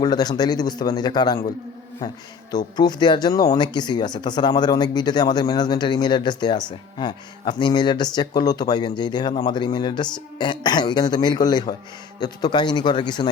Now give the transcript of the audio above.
আঙ্গুলটা দেখেন, তাইলেই তো বুঝতে পারেন এটা কার আঙ্গুল। হ্যাঁ, তো প্রুফ দেওয়ার জন্য অনেক কিছুই আছে। তাছাড়া আমাদের অনেক ভিডিওতে আমাদের ম্যানেজমেন্টের ইমেল অ্যাড্রেস দেওয়া আছে। হ্যাঁ, আপনি email address check করলেও তো পাইবেন যে এই দেখেন আমাদের ইমেল অ্যাড্রেস, ওইখানে তো মেইল করলেই হয়। এত তো কাহিনী করার কিছু নাই।